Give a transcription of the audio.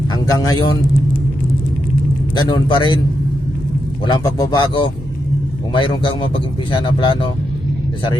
Hanggang ngayon, ganun pa rin. Walang pagbabago. Kung mayroon kang mapag-umpisa na plano sa sarili.